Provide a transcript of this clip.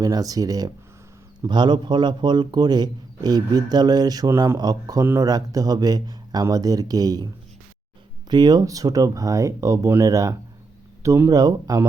না ছিঁড়ে। ভালো ফলাফল করে এই বিদ্যালয়ের সুনাম অক্ষুণ্ণ রাখতে হবে আমাদেরকেই। প্রিয় ছোট ভাই ও বোনেরা, তোমরাও আমার।